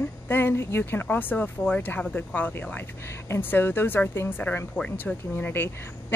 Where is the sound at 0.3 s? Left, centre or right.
Left.